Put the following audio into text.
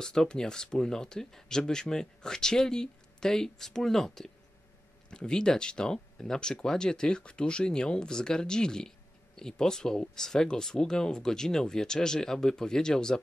Stopnia wspólnoty, żebyśmy chcieli tej wspólnoty. Widać to na przykładzie tych, którzy nią wzgardzili. I posłał swego sługę w godzinę wieczerzy, aby powiedział.